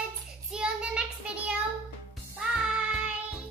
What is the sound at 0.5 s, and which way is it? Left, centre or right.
Child singing, centre.